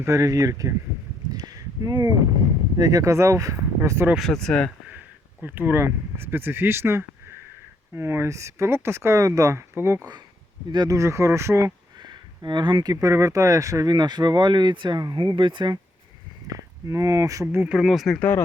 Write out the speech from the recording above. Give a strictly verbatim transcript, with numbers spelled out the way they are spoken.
Перевірки. Ну, як я казав, розторопша — це культура специфічна. Ось. Пилок таскаю, да, пилок йде дуже хорошо. Рамки перевертаєш, він аж вивалюється, губиться. Ну, щоб був принос нектара.